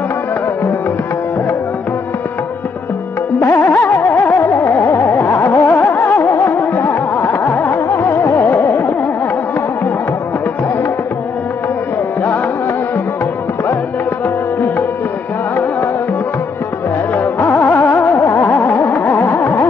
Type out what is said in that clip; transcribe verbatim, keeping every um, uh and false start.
(no speech)